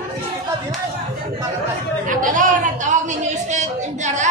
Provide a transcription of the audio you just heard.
Ate na, nagtawag ninyo state MDRR.